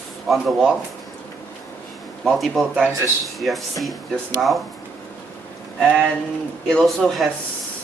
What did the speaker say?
On the wall multiple times, as you have seen just now, and it also has